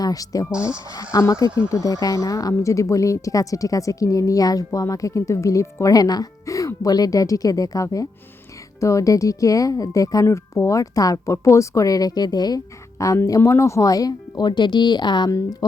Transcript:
আসতে হয়। আমাকে কিন্তু দেখায় না। আমি যদি বলি ঠিক আছে ঠিক আছে কিনে নিয়ে আসবো, আমাকে কিন্তু বিলিভ করে না, বলে ড্যাডিকে দেখাবে। তো ড্যাডিকে দেখানোর পর তারপর পোজ করে রেখে দেয়। এমনও হয় ও ড্যাডি।